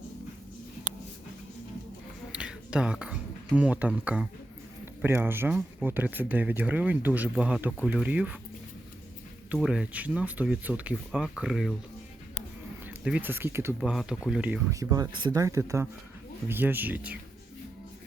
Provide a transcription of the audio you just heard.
Так, мотанка пряжа по 39 гривень, дуже багато кольорів. Туреччина, 100% акрил. Дивіться, скільки тут багато кольорів. Хіба сідайте та в'яжіть.